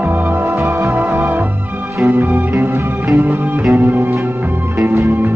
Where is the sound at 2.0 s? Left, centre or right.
Right.